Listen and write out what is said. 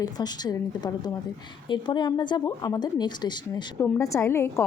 Breakfast সেরে নিতে পারো তোমাদের। এরপরে আমরা যাব আমাদের নেক্সট ডেস্টিনেশন। তোমরা চাইলে।